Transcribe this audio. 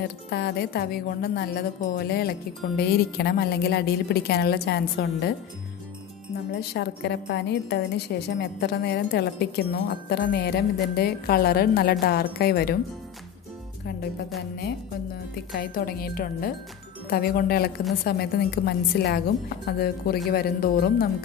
നിർത്താതെ തവി കൊണ്ട് നല്ലതുപോലെ ഇളക്കിക്കൊണ്ടേയിരിക്കണം, അല്ലെങ്കിൽ അടിയിൽ പിടിക്കാനുള്ള ചാൻസ് ഉണ്ട്. നമ്മൾ ശർക്കരപ്പാനി ഇട്ടതിന് ശേഷം എത്ര നേരം തിളപ്പിക്കുന്നു അത്ര നേരം ഇതിന്റെ കളറ് നല്ല ഡാർക്കായി വരും. കണ്ടോ, ഇപ്പം തന്നെ ഒന്ന് തിക്കായി തുടങ്ങിയിട്ടുണ്ട്. തവി കൊണ്ട് ഇളക്കുന്ന സമയത്ത് നിങ്ങൾക്ക് മനസ്സിലാകും അത് കുറുകി വരും തോറും നമുക്ക്.